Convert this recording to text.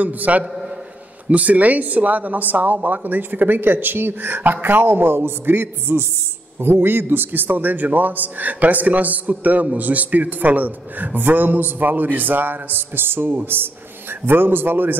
Sabe? No silêncio lá da nossa alma, lá quando a gente fica bem quietinho, acalma os gritos, os ruídos que estão dentro de nós, parece que nós escutamos o Espírito falando: vamos valorizar as pessoas, vamos valorizar.